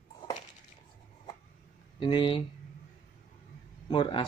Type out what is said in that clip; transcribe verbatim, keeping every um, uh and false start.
Ini mur.